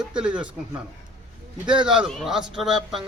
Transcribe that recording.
తెలియజేసుకుంటున్నాను. ఇదే కాదు, రాష్ట్ర వ్యాప్తంగా.